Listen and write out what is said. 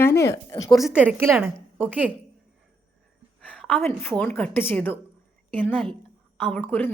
ഞാൻ കുറച്ച് തിരക്കിലാണ്, ഓക്കെ. അവൻ ഫോൺ കട്ട് ചെയ്തു. എന്നാൽ അവൾക്കൊരു